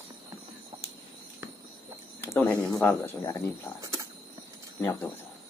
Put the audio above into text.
To ne ni ma val so ya ka ni pha. Niau to.